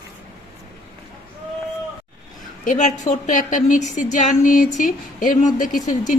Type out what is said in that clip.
এবার ছোট্ট একটা মিক্সির জার নিয়েছি, এর মধ্যে কিছু।